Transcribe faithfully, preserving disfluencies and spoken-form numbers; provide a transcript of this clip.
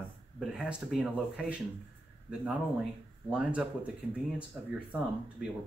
But it has to be in a location that not only lines up with the convenience of your thumb to be able to